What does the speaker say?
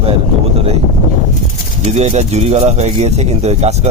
কবুতরে, যদিও এটা জুড়ি গলা হয়ে গিয়েছে, কিন্তু এই কাজ।